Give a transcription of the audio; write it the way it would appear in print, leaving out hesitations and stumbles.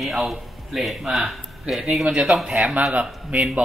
นี่เอา plate มา plate นี่มันจะต้องแถมมากับเมนบอร์ด